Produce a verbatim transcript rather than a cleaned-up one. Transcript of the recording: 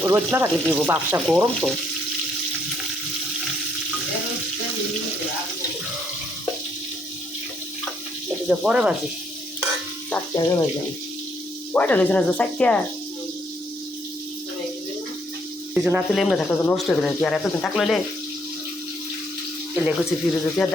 রোদ না থাকলে কি হবো, ব্যবসা গরম তো। এটা পরে বাজি চারটা আগে বাজি। কয়টা লইছে না চারটা? কিছু না তুলে এমনি থাকলে তো নষ্ট হয়ে গেলে, আর এতদিন থাকলে এলে গেছি ফিরে যদি।